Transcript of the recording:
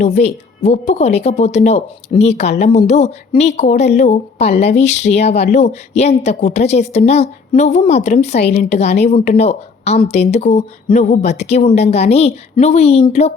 నువ్వే ఒప్పుకోలేకపోతున్నావు. నీ కళ్ళ ముందు నీ కోడళ్ళు పల్లవి, శ్రియా వాళ్ళు ఎంత కుట్ర చేస్తున్నా నువ్వు మాత్రం సైలెంట్గానే ఉంటున్నావు. అంతెందుకు, నువ్వు బతికి ఉండంగానే నువ్వు ఈ ఇంట్లో.